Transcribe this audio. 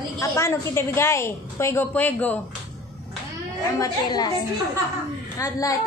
Apa anu kite bi ga'i? Puego-puego. Amatila. Adlay.